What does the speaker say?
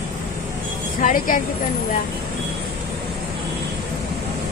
450 ton हुआ।